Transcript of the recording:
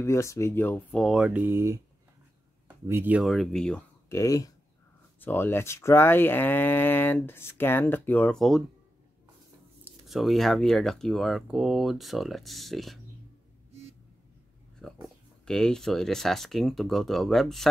Previous video for the video review. Okay, so let's try and scan the QR code. So we have here the QR code. So let's see. So okay, so it is asking to go to a website.